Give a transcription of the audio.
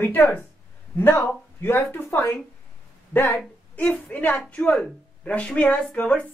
Meters. Now you have to find that if in actual Rashmi has covered